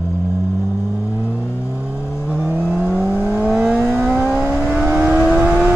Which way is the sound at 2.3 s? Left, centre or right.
Centre.